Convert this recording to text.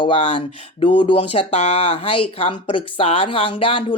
วาล ดูดวงชะตาให้คำปรึกษาทางด้านธุ